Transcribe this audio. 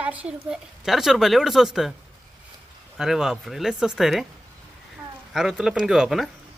400 रुपये. 400 रुपयाला एवढं स्वस्त? अरे बापरे, लय स्वस्त आहे रे. अरे, तुला पण घेऊ आपण हा?